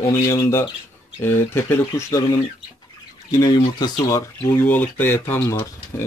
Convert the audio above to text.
Onun yanında tepeli kuşlarımın yine yumurtası var. Bu yuvalıkta yatan var.